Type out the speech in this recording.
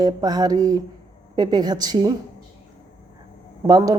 পাহাড়ি পেঁপে খাচ্ছি। বান্দর।